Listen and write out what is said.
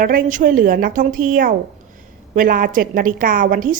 เร่งช่วยเหลือนักท่องเที่ยว เวลา 7 นาฬิกาวันที่